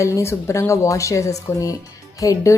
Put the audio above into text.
శుభ్రంగా వాష్ చేసేసుకుని హెడ్,